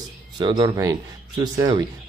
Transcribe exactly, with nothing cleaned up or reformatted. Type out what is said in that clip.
تسعة وأربعين تساوي.